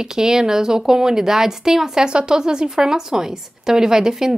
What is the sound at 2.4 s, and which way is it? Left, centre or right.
A woman's voice, right.